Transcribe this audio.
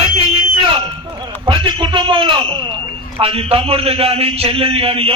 ప్రతి ఇంట్లో, ప్రతి కుటుంబంలో అది తమ్ముడిది కానీ చెల్లెది కానీ.